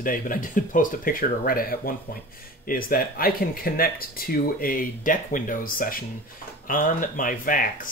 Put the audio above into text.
Today, but I did post a picture to Reddit at one point, is that I can connect to a DECWindows session on my VAX.